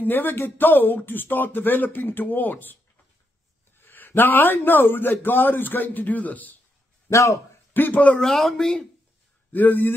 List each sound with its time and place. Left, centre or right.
0.0 s speech: left
7.1 s speech: left
7.7 s a man's voice: left
8.2 s speech: centre
9.5 s speech: left